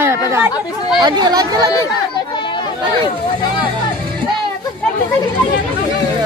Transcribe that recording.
Pegang. Lagi, lagi, lagi. Lagi.